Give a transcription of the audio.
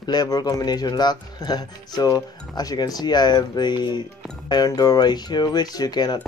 Lever combination lock. So as you can see, I have a iron door right here which you cannot